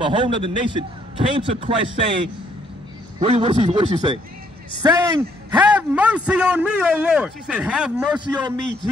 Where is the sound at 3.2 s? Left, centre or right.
Centre.